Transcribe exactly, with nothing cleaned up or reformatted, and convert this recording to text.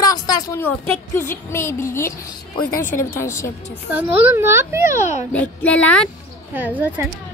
Brawl Stars oynuyor. Pek gözükmeyebilir. O yüzden şöyle bir tane şey yapacağız. Lan oğlum ne yapıyorsun? Bekle lan. He zaten.